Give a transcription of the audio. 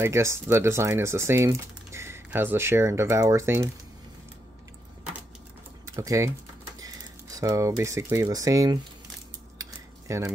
I guess the design is the same. Has the share and devour thing. Okay, so basically the same. And I'm